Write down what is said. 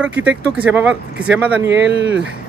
Arquitecto que se llama Daniel.